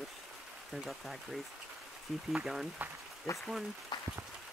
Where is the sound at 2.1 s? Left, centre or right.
Centre.